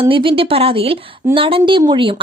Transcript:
നിവിന്റെ പരാതിയിൽ നടന്റെ മൊഴിയും.